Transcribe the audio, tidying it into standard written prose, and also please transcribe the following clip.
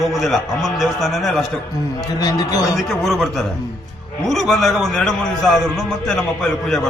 ಹೋಗುದಿಲ್ಲ, ಅಮ್ಮನ ದೇವಸ್ಥಾನನೇ ಲಾಸ್ಟ್. ತಿರ್ಗಾ ಹಿಂದಕ್ಕೆ. ಹಿಂದಕ್ಕೆ ಊರು ಬರ್ತಾರೆ. ಊರು ಬಂದಾಗ ಒಂದ್ 2-3 ದಿವಸ ಆದ್ರೂ ಮತ್ತೆ ನಮ್ಮಪ್ಪ ಇಲ್ಲಿ ಪೂಜೆ.